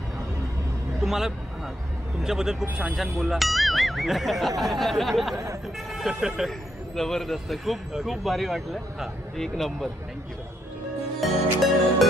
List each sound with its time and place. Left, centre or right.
1.0 s vehicle: centre
2.2 s speech: centre
5.3 s speech: right
5.9 s speech: centre
7.0 s speech: centre
11.1 s speech: centre